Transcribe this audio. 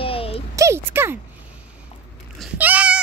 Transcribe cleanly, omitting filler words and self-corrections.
Okay, it's gone.